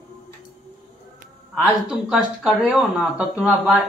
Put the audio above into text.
आज तुम कष्ट कर रहे हो ना, तब तुम्हारा।